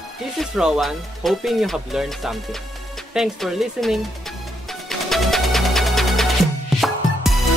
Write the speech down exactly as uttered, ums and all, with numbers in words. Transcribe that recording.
This is Rowan, hoping you have learned something. Thanks for listening!